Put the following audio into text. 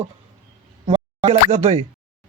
केला जातोय.